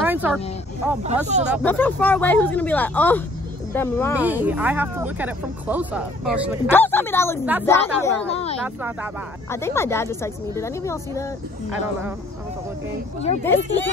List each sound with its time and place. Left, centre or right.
0.0 s a sound: centre
1.1 s a woman's voice: centre
8.6 s speech: centre
9.5 s a woman's voice: centre
13.2 s a woman's voice: centre